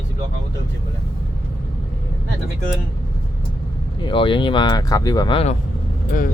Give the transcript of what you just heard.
10 ล้อเขาก็เติมเสร็จหมดแล้ว น่าจะไม่เกิน นี่ออกอย่างนี้มาขับดีกว่ามั้งเนาะเออ